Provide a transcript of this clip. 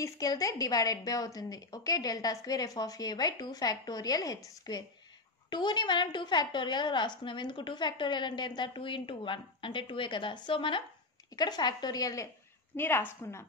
తీసుకెళ్తే divided by అవుతుంది. Okay, delta square f of a by 2 factorial h square. 2ని మనం 2 ఫ్యాక్టోరియల్ రాసుకున్నాం. ఎందుకు? 2 ఫ్యాక్టోరియల్ అంటే ఎంత? 2 ఇంటూ 1 అంటే 2 కదా. సో మనం ఇక్కడ ఫ్యాక్టోరియల్ని రాసుకున్నాం.